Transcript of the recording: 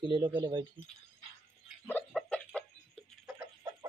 ले लो पहले वाइट की।